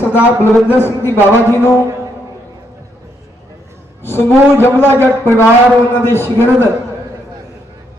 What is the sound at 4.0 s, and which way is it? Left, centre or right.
Speech, left.